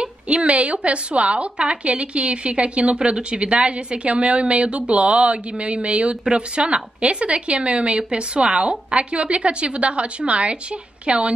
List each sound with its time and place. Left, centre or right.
0.0 s a woman's voice: right